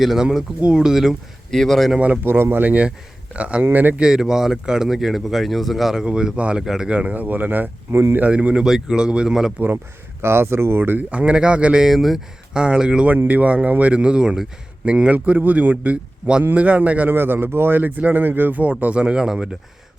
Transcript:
നമ്മൾക്ക് കൂടുതലും ഈ പറയുന്ന മലപ്പുറം അല്ലെങ്കിൽ അങ്ങനെയൊക്കെ ആയിട്ട് പാലക്കാട് നിന്നൊക്കെയാണ്. ഇപ്പോൾ കഴിഞ്ഞ ദിവസം കാറൊക്കെ പോയത് പാലക്കാടേക്കാണ്. അതുപോലെ തന്നെ അതിന് മുന്നേ ബൈക്കുകളൊക്കെ പോയത് മലപ്പുറം, കാസർഗോഡ്, അങ്ങനെയൊക്കെ അകലേന്ന് ആളുകൾ വണ്ടി വാങ്ങാൻ വരുന്നത് കൊണ്ട് നിങ്ങൾക്കൊരു ബുദ്ധിമുട്ട് വന്ന് കാണുന്നേക്കാളും ഭേദമാണ്. ഇപ്പോൾ OLXിലാണെങ്കിൽ നിങ്ങൾക്ക് ഫോട്ടോസാണ് കാണാൻ പറ്റുക.